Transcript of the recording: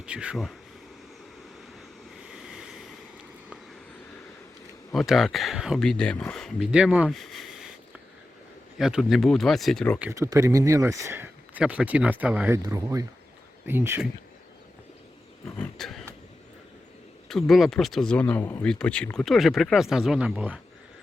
Чи що. Отак, обійдемо. Обійдемо. Я тут не був 20 років. Тут перемінилась, ця плотина стала геть другою, іншою. От. Тут була просто зона відпочинку. Теж прекрасна зона була.